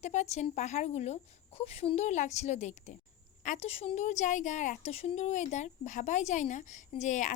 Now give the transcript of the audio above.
দেখতে পাচ্ছেন পাহাড়গুলো খুব সুন্দর লাগছিল দেখতে। এত সুন্দর জায়গা আর এত সুন্দর ওয়েদার, ভাবাই যায় না যে।